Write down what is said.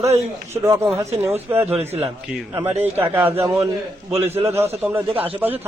এই রকম হচ্ছে নিউজ পেয়ে ধরেছিলাম। আমার এই কাকা যেমন বলেছিল ধরছে তোমরা দেখে আশেপাশে।